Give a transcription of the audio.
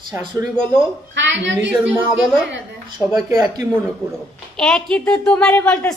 শাশুড়ি বলো, নিজের মা বলো, সবাইকে একই মনে করো। একই তো তোমারে বলতে।